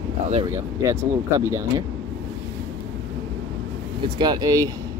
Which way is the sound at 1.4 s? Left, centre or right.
Centre.